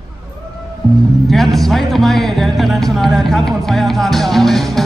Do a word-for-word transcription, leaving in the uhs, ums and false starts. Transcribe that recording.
Der zweite Mai, der internationale Kampf- und Feiertag der Arbeitslosen.